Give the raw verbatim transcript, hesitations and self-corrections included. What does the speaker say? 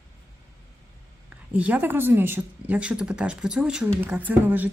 І я так розумію, що якщо ти питаєш про цього чоловіка, це нове життя.